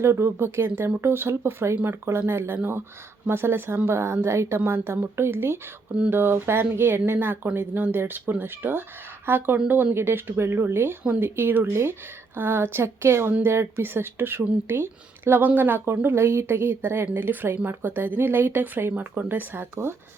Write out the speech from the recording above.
ರುಬ್ಬಕ್ಕೆ ಅಂತ ಅಂದ್ಬಿಟ್ಟು ಸ್ವಲ್ಪ ಫ್ರೈ ಮಾಡ್ಕೊಳ್ಳೋಣ ಎಲ್ಲನೂ ಮಸಾಲೆ ಸಾಂಬಾರು ಅಂದರೆ ಐಟಮ್ ಅಂತ ಅಂದ್ಬಿಟ್ಟು ಇಲ್ಲಿ ಒಂದು ಪ್ಯಾನ್ಗೆ ಎಣ್ಣೆನ ಹಾಕ್ಕೊಂಡಿದ್ದೀನಿ, 1-2 ಸ್ಪೂನಷ್ಟು ಹಾಕ್ಕೊಂಡು ಒಂದು ಗೆಡ್ಡೆಯಷ್ಟು ಬೆಳ್ಳುಳ್ಳಿ, ಒಂದು ಈರುಳ್ಳಿ, ಚಕ್ಕೆ ಒಂದೆರಡು ಪೀಸಷ್ಟು ಶುಂಠಿ, ಲವಂಗನ ಹಾಕ್ಕೊಂಡು ಲೈಟಾಗಿ ಈ ಥರ ಎಣ್ಣೆಲಿ ಫ್ರೈ ಮಾಡ್ಕೊತಾ ಇದ್ದೀನಿ. ಲೈಟಾಗಿ ಫ್ರೈ ಮಾಡಿಕೊಂಡ್ರೆ ಸಾಕು.